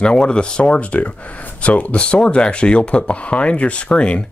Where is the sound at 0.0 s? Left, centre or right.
Left.